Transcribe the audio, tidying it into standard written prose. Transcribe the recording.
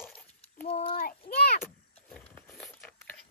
บ่แยก